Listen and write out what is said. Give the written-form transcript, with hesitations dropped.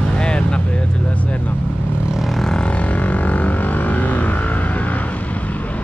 Enak ya, jelas enak.